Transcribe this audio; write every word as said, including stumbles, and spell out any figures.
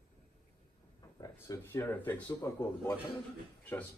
Right, so here I take super cold water, just